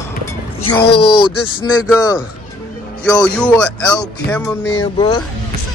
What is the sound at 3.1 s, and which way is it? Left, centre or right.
Speech, centre.